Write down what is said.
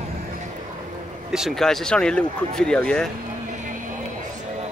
Listen guys, it's only a little quick video, yeah?